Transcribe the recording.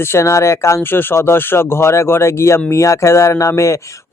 সেনার একাংশ সদস্য ঘরে ঘরে গিয়ে মিয়া খেদার নামে।